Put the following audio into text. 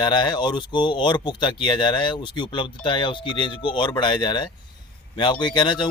जा रहा है और उसको और पुख्ता किया जा रहा है, उसकी उपलब्धता या उसकी रेंज को और बढ़ाया जा रहा है। मैं आपको ये कहना चाहूँगा।